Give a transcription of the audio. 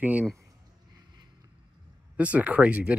This is a crazy video.